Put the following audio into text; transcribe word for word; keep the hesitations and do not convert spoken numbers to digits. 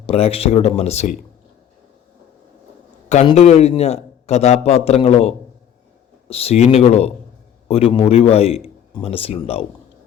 പ്രേക്ഷകരുടെ മനസ്സിൽ കണ്ടുകഴിഞ്ഞ കഥാപാത്രങ്ങളോ സീനുകളോ ഒരു മുറിവായി മനസ്സിലുണ്ടാവും.